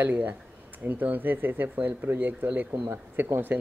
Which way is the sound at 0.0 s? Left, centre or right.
Right.